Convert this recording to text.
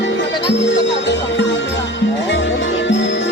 ไปนั่งกินขนมสองสาวเลย